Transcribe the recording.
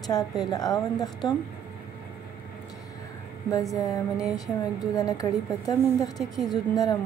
چهار پیله آو انداختم. باز منی شی هم یک دو دانه کڑی پته مینداختی که زود نرم.